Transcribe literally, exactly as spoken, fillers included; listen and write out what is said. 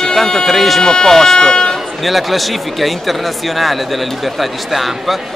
settantatreesimo posto nella classifica internazionale della libertà di stampa.